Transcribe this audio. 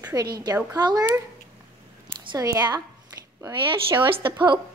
Pretty dough color. So yeah, Maria, show us the